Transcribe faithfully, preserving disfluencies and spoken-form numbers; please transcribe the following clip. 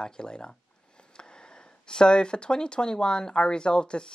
Calculator. So for twenty twenty-one, I resolved to